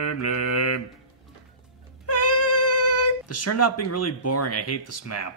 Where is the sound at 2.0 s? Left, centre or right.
Left.